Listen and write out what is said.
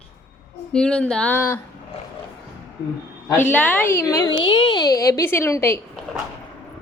ఈడుందా? ఇలా ఈమెవి ఏబీసీలు ఉంటాయి.